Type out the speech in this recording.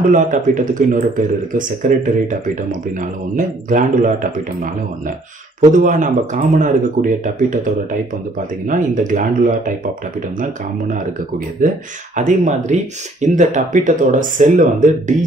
Glandular டப்பிட்டத்துக்கு இன்னொரு பேர் இருக்குது, செக்ரட்டரி டப்பிட்டம் அப்படின்னாலும் ஒன்று, கிளாண்டுலார் டப்பிட்டம்னாலும் ஒன்று. பொதுவாக நம்ம காமனாக இருக்கக்கூடிய டப்பிட்டத்தோட டைப் வந்து பார்த்தீங்கன்னா இந்த glandular type of டப்பிட்டம் தான் காமனாக இருக்கக்கூடியது. அதே மாதிரி இந்த டப்பிட்டத்தோட செல் வந்து டி.